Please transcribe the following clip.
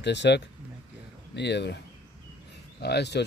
Տեսակ 1 եվրո։ Այս։